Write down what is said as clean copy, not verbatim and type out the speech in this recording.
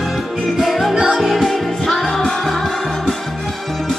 이대로 너 이대로 살아와.